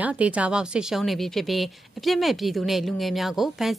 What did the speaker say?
သေချာပေါက်စစ်ရှုံးနေပြီဖြစ်ပြီး အပြစ်မဲ့ပြည်သူနဲ့လူငယ်များကိုဖမ်း